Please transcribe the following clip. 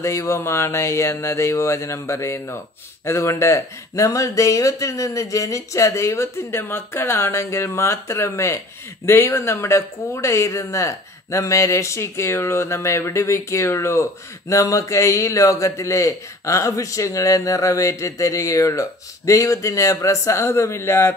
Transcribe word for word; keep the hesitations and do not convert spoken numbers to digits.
ദൈവമാണ് എന്ന് ദൈവവചനം പറയുന്നു. അതുകൊണ്ട് നമ്മൾ ദൈവത്തിൽ നിന്ന് ജനിച്ച ദൈവത്തിന്റെ മക്കളാണെങ്കിൽ മാത്രമേ ദൈവം നമ്മുടെ കൂടെ ഇരുന്ന് നമ്മെ രക്ഷിക്കുകയുള്ളൂ, നമ്മെ വിടുവിക്കുകയുള്ളൂ, നമുക്ക് ഈ ലോകത്തിലെ ആവശ്യങ്ങളെ നിറവേറ്റി തരികയുള്ളൂ. ദൈവത്തിന് പ്രസാദമില്ലാത്ത